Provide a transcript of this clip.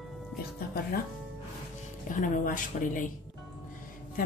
দেখতা পাররা। এখন আমি ওয়াশ করিলাই।